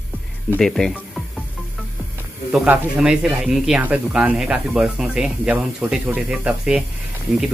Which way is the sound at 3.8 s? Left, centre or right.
Right.